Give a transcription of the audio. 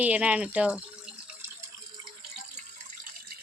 ചെയ്യണാണ് കേട്ടോ.